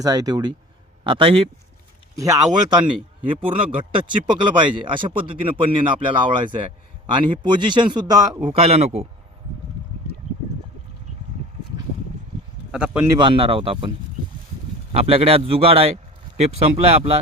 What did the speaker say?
आहे तेवढी. आता हे आवळताना हे पूर्ण घट्ट चिपकलं पाहिजे, अशा पद्धतीनं पन्नीनं आपल्याला आवळायचं आहे आणि ही पोझिशनसुद्धा हुकायला नको. आता पन्नी बांधणार आहोत आपण. आपल्याकडे आज जुगाड आहे, टेप संपला आहे आपला.